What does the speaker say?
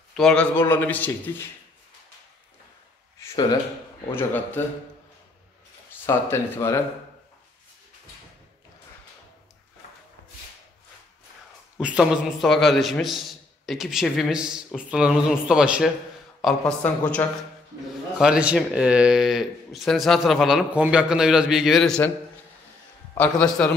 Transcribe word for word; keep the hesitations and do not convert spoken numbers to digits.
Doğalgaz borularını biz çektik. Şöyle ocak attı. Saatten itibaren. Ustamız Mustafa kardeşimiz, ekip şefimiz, ustalarımızın ustabaşı Alparslan Koçak. Kardeşim ee, seni sağ tarafa alalım. Kombi hakkında biraz bilgi verirsen. Arkadaşlarım.